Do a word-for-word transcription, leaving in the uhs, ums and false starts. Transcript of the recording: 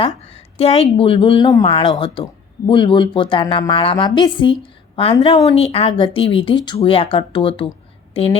ત્યાં એક બુલબુલનો માળો હતો. બુલબુલ પોતાના માળામાં બેસી વાંદરાઓની આ ગતિવિધિ જોયા કરતું હતું. તેને.